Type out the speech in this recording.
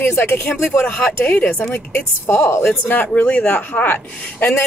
He's like, I can't believe what a hot day it is. I'm like, it's fall. It's not really that hot. And then